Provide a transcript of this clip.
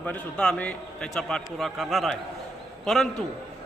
सुद्धा आम्ही त्याचा पाठपुरावा करणार आहे. परंतु